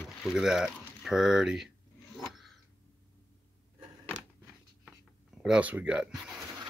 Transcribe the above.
Look at that. Purdy. What else we got?